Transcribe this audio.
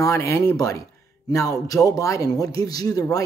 Not anybody. Now, Joe Biden, what gives you the right?